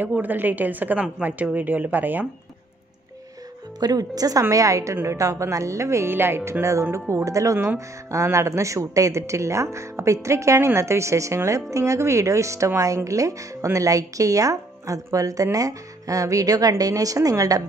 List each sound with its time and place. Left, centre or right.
0.0 s a woman's voice: right
3.8 s a woman's voice: right
6.1 s speech: right
7.5 s speech: right
8.1 s speech: right